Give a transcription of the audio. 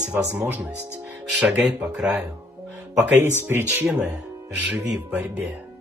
Возможность, шагай по краю. Пока есть причины, живи в борьбе.